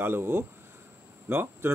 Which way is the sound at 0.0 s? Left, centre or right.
Right.